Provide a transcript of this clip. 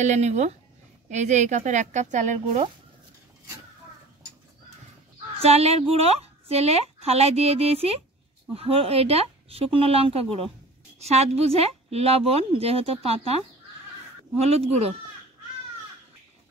চেলে নিব। এই যে এই কাপের 1 কাপ চালের গুঁড়ো। চালের গুঁড়ো চেলে থালায় দিয়ে দিয়েছি। এটা শুকনো লঙ্কা গুঁড়ো, স্বাদ বুঝে লবণ, যেহেতু পাতা, হলুদ গুঁড়ো।